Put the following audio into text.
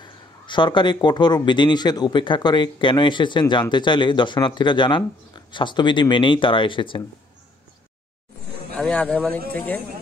সরকারি কঠোর বিধিনিষেধ উপেক্ষা করে কেন এসেছেন জানতে চাইলে দর্শনার্থীরা জানান, স্বাস্থ্যবিধি মেনেই তারা এসেছেন। আমি আধারমানিক থেকে।